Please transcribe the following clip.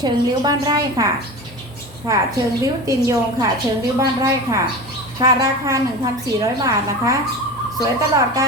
เชิงริ้วบ้านไร่ค่ะ ค่ะ เชิงริ้วตีนโยงค่ะ เชิงริ้วบ้านไร่ค่ะ ค่ะราคา 1,400 บาทนะคะ สวยตลอดกาล